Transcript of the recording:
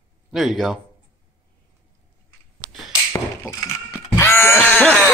There you go.